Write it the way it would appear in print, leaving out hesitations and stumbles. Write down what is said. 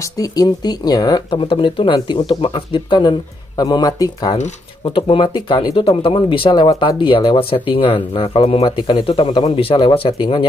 Pasti intinya teman-teman itu nanti untuk mengaktifkan dan mematikan. Untuk mematikan itu teman-teman bisa lewat tadi ya, lewat settingan. Nah, kalau mematikan itu teman-teman bisa lewat settingan.